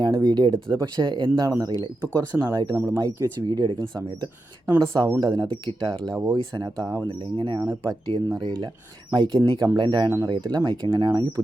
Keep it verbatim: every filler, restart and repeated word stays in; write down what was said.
Video എടുത്തത്. പക്ഷേ എന്താണെന്നറിയില്ല, ഇപ്പോൾ കുറച്ച് നാളായിട്ട് നമ്മൾ മൈക്ക് വെച്ച് വീഡിയോ എടുക്കുന്ന സമയത്ത് നമ്മുടെ സൗണ്ട് അതിനകത്ത് കിട്ടാറില്ല, വോയിസ് അതിനകത്ത് ആവുന്നില്ല. എങ്ങനെയാണ് പറ്റിയെന്നറിയില്ല. മൈക്ക് ഇനി കംപ്ലൈന്റ് ആണെന്നറിയത്തില്ല. മൈക്ക് എങ്ങനെയാണെങ്കിൽ.